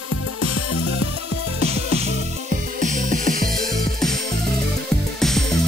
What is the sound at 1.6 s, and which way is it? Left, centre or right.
Music, right.